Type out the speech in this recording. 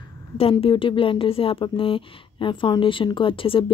Then beauty blender से आप अपने फाउंडेशन को अच्छे से।